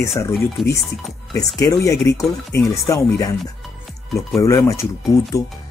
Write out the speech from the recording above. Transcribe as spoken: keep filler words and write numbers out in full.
Desarrollo turístico, pesquero y agrícola en el estado Miranda. Los pueblos de Machurucuto,